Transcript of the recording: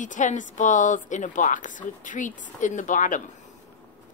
Tennis balls in a box with treats in the bottom.